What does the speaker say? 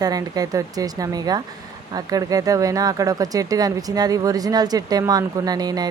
రెస్టారెంట్కి అయితే వచ్చేసినాం. ఇక అక్కడికైతే పోయినా అక్కడ ఒక చెట్టు కనిపించింది. అది ఒరిజినల్ చెట్టు ఏమో అనుకున్నా నేనైతే.